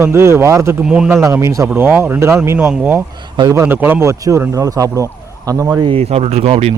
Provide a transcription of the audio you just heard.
வந்து வாரத்துக்கு 3 நாள் நாங்கள் மீன் சாப்பிடுவோம். 2 நாள் மீன் வாங்குவோம், அதுக்கப்புறம் அந்த குழம்பு வச்சு ஒரு 2 நாள் சாப்பிடுவோம். அந்த மாதிரி சாப்பிட்டுட்டு இருக்கோம் அப்படின்னு.